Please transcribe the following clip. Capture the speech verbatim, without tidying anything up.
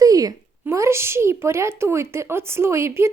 Мерщій порятуйте от злої біди.